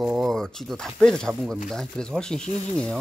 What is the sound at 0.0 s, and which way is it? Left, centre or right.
Speech, centre.